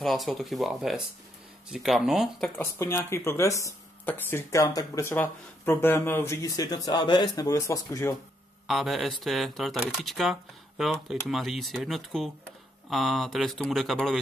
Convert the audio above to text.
Hlásilo to chybu ABS. Si říkám, no, tak aspoň nějaký progres, tak si říkám, tak bude třeba problém v řídící jednotce ABS nebo ve svazku, že jo. ABS to je tato věcička, jo, tady to má řídící jednotku a tady k tomu jde kabelový.